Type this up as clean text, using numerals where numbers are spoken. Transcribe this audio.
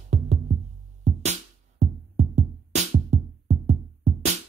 (no speech)